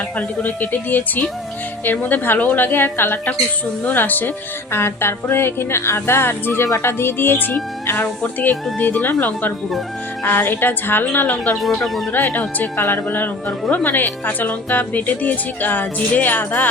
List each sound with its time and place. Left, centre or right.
0.2 s a woman's voice: left
11.5 s speech: centre
12.1 s speech: left